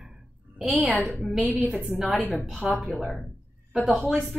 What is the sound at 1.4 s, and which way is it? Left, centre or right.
Speech, right.